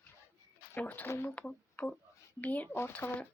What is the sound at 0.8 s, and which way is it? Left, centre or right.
Speech, left.